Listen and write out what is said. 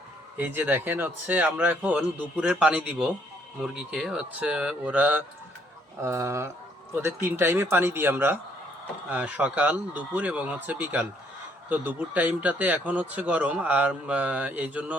এই যে দেখেন হচ্ছে আমরা এখন দুপুরের পানি দিব মুরগিকে। হচ্ছে ওরা ওদের তিন টাইমে পানি দিই আমরা, সকাল, দুপুর এবং হচ্ছে বিকাল। তো দুপুর টাইমটাতে এখন হচ্ছে গরম, আর এই জন্য।